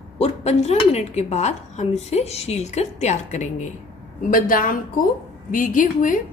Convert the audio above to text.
और 15 मिनट के बाद हम इसे छील कर तैयार करेंगे। बादाम को भीगे हुए।